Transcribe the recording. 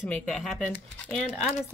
To make that happen. And honestly,